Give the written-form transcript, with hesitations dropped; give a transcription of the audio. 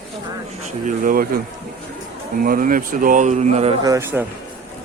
Bu şekilde bakın. Bunların hepsi doğal ürünler arkadaşlar.